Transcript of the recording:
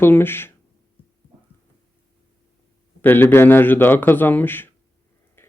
Yapılmış. Belli bir enerji daha kazanmış.